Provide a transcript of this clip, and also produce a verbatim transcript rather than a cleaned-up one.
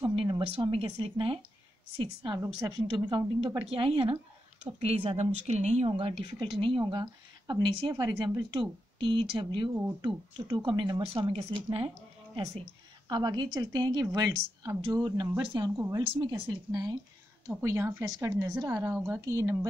हमने numbers form में कैसे लिखना है? सिक्स। आप लोग सेक्शन टू में काउंटिंग तो पढ़ के आए हैं ना, तो आपके लिए ज़्यादा मुश्किल नहीं होगा, डिफिकल्ट नहीं होगा। अब नीचे है for example two, T W O two, तो टू को हमने नंबर्स फॉर्म में कैसे लिखना है? ऐसे। अब आगे चलते हैं कि वर्ड्स, अब जो नंबर्स हैं उनको वर्ड्स में कैसे लिखना है। तो आपको यहाँ फ्लैश कार्ड नज़र आ रहा होगा कि ये नंबर।